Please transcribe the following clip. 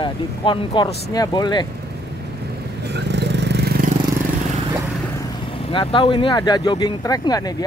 Di concourse-nya boleh. Nggak tahu ini ada jogging track nggak nih di